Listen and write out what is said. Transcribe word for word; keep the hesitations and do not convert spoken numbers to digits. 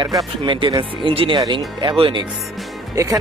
Aircraft maintenance engineering, avionics. এখানে।